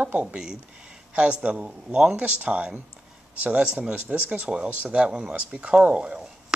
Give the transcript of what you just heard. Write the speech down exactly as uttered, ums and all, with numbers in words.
Purple bead has the longest time, so that's the most viscous oil, so that one must be car oil.